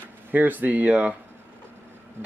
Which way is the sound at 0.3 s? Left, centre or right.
Right.